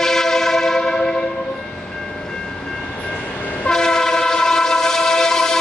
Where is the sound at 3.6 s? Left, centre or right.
Centre.